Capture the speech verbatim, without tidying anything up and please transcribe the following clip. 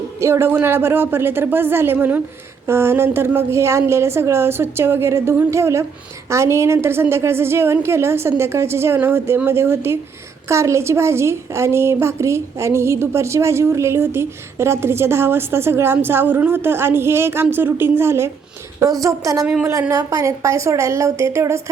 एवढं उन्हाळाभर वापरले तर बस झाले म्हणून. नंतर मग हे आणलेलं सगळं स्वच्छ वगैरे धुवून ठेवलं आणि नंतर संध्याकाळचं जेवण केलं. संध्याकाळच्या जेवणाहोते मध्ये होती कारल्याची भाजी आणि भाकरी आणि ही दुपारची भाजी उरलेली होती. रात्रीच्या दहा वाजता सगळं आमचं आवरून होतं आणि हे एक आमचं रुटीन झालं आहे. रोज झोपताना मी मुलांना पाण्यात पाय सोडायला लावते, तेवढंच.